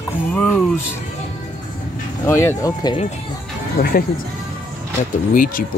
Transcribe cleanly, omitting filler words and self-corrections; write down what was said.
Gross. Oh yeah, okay. Right. Got the Ouija.